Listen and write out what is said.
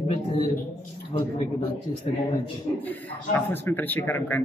Vă cred în aceste momente. Am fost printre cei care am